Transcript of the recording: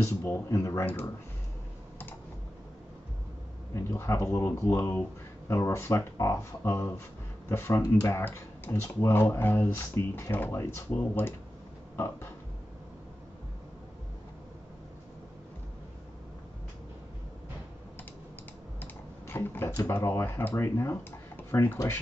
Visible in the renderer. And you'll have a little glow that'll reflect off of the front and back, as well as the tail lights will light up. Okay, that's about all I have right now. For any questions,